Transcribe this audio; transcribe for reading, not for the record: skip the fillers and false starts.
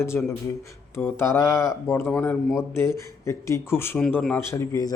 জন্য তো তারা বর্ধমানের মধ্যে একটি খুব সুন্দর নার্সারি পেয়ে যাবে।